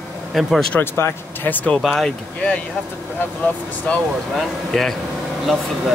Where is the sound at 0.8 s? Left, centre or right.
Left.